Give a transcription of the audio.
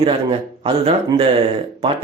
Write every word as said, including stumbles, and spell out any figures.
அதுதான் இந்த பாட்டு.